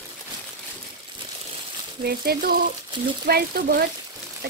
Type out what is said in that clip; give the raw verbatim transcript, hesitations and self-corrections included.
वैसे तो look wise तो बहुत।